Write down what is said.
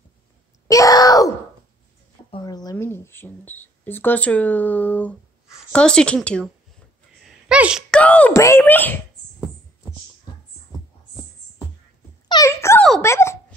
No! Our eliminations. Let's go to team 2. Let's go, baby! Let's go, baby!